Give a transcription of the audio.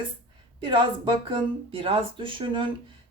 Biraz bakın, biraz düşünün.